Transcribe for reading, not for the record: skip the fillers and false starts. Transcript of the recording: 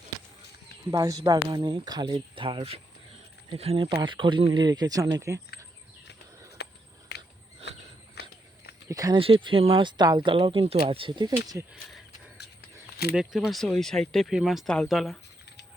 বাঁশবাগানে খালের ধার, এখানে পাটখড়ি নিয়ে রেখেছে অনেকে। এখানে সেই ফেমাস তালতলাও কিন্তু আছে, ঠিক আছে? দেখতে পাচ্ছ ওই সাইডটাই ফেমাস তালতলা।